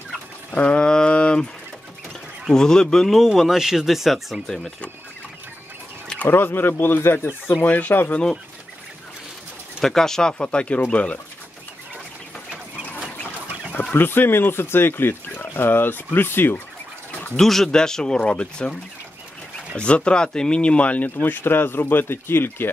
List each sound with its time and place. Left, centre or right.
0.5 s a sound: left
2.5 s speech: centre
3.2 s speech: centre
6.2 s speech: left
7.6 s speech: left
9.8 s speech: centre
10.3 s speech: left
13.9 s speech: left
17.4 s speech: centre; by 18.8 s left
19.8 s speech: left